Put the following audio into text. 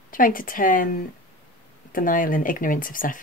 Trying to turn denial and ignorance of